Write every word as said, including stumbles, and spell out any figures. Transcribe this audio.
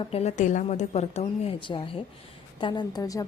आपल्याला तेलामध्ये परतवून घ्यायचे आहे. त्यानंतर ज्या